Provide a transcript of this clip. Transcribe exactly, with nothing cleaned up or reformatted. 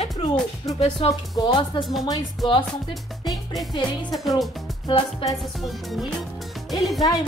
É pro, pro pessoal que gosta, as mamães gostam, tem, tem preferência pelo, pelas peças com punho. Ele vai